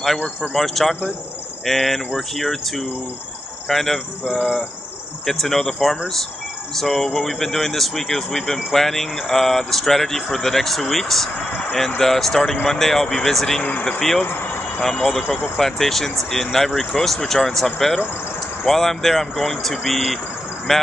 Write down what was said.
I work for Mars Chocolate, and we're here to kind of get to know the farmers. So what we've been doing this week is we've been planning the strategy for the next 2 weeks. And starting Monday, I'll be visiting the field, all the cocoa plantations in Ivory Coast, which are in San Pedro. While I'm there, I'm going to be mapping.